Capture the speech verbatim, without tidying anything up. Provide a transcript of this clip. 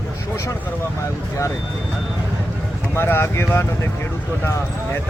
શોષણ કરવામાં આવ્યું, ત્યારે અમારા આગેવાન અને ખેડૂતોના નેતા.